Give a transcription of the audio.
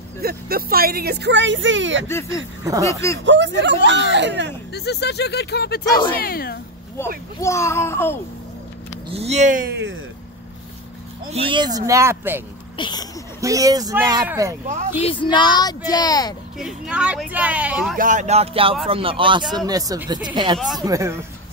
The fighting is crazy! This is Who's gonna win? This is such a good competition. Whoa! Whoa! Yeah! Oh He is napping. He is napping. He's not dead. He's not dead. He got knocked out from the awesomeness of the dance move.